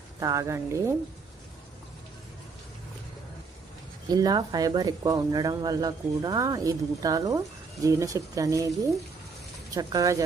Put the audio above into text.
తాగండి. ఇలా ఫైబర్ ఎక్కువ ఉండడం వల్ల కూడా ఈ దూటాలో జీర్ణశక్తి అనేది చక్కగా.